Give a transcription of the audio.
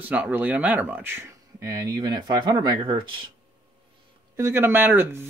It's not really going to matter much. And even at 500 megahertz, isn't going to matter.